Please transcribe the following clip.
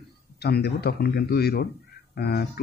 টান দেবো তখন কিন্তু এরর।